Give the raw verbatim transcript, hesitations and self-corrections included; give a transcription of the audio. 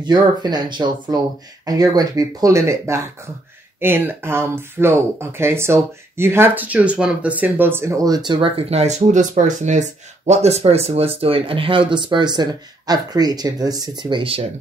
Your financial flow, and you're going to be pulling it back in um, flow. Okay, so you have to choose one of the symbols in order to recognize who this person is, what this person was doing, and how this person have created this situation.